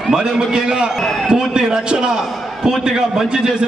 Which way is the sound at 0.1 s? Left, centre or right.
Right.